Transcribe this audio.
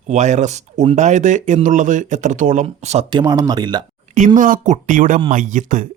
Virus ഉണ്ടായത് എന്നുള്ളത് എത്രത്തോളം സത്യമാണെന്നറിയില്ല. ഇന്ന് ആ കുട്ടിയുടെ മയ്യത്ത്